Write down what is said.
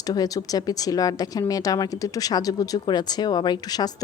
হয়ে চুপচাপই ছিল। আর দেখেন মেয়েটা আমার কিন্তু একটু সাজুগুজু করেছে, ও আবার একটু সাজতে।